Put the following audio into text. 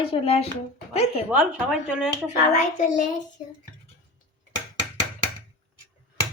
চলে আসো, তাই তো? বল, সবাই চলে এসো। সবাই চলে এসো।